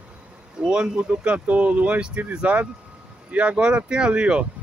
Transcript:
O ônibus do cantor Luan Estilizado. E agora tem ali, ó.